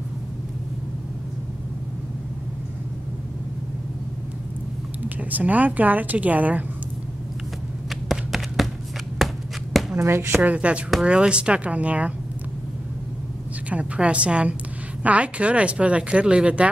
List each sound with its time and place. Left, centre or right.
5.0 s a woman's voice: right
7.9 s a sound: centre
9.9 s speech: right
10.4 s speech: centre
13.7 s speech: centre